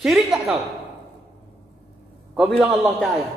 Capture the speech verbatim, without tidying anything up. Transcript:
Syirik nggak kau? Kau bilang Allah cahaya.